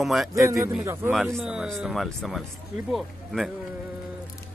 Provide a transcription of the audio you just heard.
έτοιμη. Δεν είναι έτοιμη καθόλου. Μάλιστα. Λοιπόν, ναι.